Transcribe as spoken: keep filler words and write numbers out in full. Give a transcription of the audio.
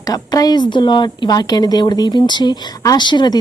Praise the Lord. ఈ వాక్యాన్ని దేవుడు దీవించి ఆశీర్వది.